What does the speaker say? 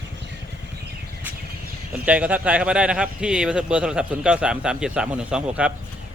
สนใจก็ทักทายเข้ามาได้นะครับ ที่เบอร์โทรศัพท์ 0933736126 ครับ